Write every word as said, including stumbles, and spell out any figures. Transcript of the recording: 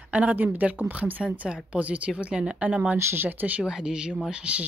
أنا غادي نبدا لكم بخمسة نتاع ال positifs، لأن أنا ما نشجع حتى شي واحد يجي وما نشجع.